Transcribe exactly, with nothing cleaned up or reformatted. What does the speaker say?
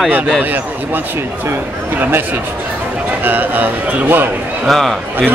Yeah, he wants you to give a message uh, uh, to the world. Ah, in.